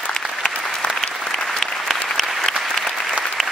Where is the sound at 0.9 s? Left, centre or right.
Centre.